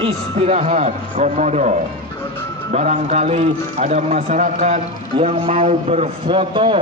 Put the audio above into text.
Istirahat Komodo. Barangkali ada masyarakat yang mau berfoto.